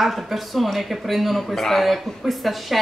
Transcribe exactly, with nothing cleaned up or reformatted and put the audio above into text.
Altre persone che prendono questa, questa scelta.